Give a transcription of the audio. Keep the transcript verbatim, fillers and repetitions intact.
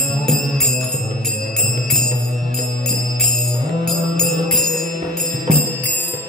Hare Hare.